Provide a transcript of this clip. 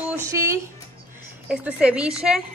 Sushi. Esto es ceviche.